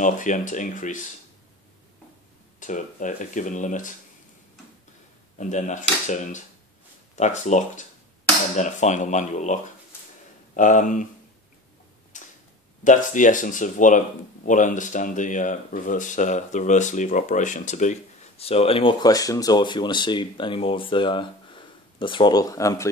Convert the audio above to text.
RPM to increase to a given limit, and then that's returned. That's locked, and then a final manual lock. That's the essence of what I understand the reverse lever operation to be. So any more questions, or if you want to see any more of the throttle, please.